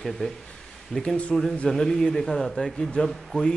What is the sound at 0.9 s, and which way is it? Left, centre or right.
Speech, left.